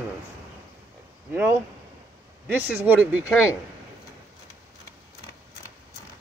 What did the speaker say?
You know, this is what it became.